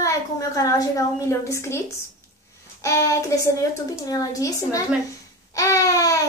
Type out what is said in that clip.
É com o meu canal chegar a 1 milhão de inscritos. É crescer no YouTube, que nem ela disse, né? Também. É.